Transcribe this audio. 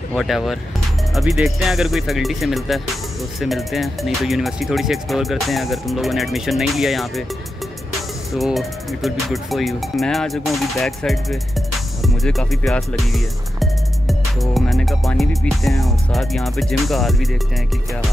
What ever. अभी देखते हैं, अगर कोई फैकल्टी से मिलता है तो उससे मिलते हैं, नहीं तो यूनिवर्सिटी थोड़ी सी एक्सप्लोर करते हैं। अगर तुम लोगों ने एडमिशन नहीं लिया यहाँ पे तो it will be good for you। मैं आ चुका हूँ अभी बैक साइड पे और मुझे काफ़ी प्यास लगी हुई है, तो मैंने कहा पानी भी पीते हैं और साथ यहाँ पे जिम का हाल भी देखते हैं कि क्या।